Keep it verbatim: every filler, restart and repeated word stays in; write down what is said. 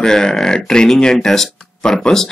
uh, training and test purpose.